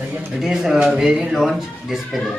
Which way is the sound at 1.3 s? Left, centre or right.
Centre.